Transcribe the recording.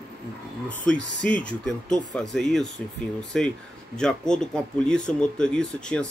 Um suicídio, tentou fazer isso, enfim, não sei. De acordo com a polícia, o motorista tinha